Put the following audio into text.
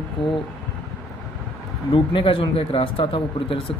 को लूटने का जो उनका एक रास्ता था वो पूरी तरह से।